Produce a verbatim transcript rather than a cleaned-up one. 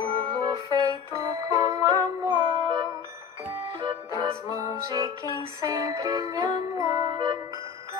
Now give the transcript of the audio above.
Bolo feito com amor, das mãos de quem sempre me amou.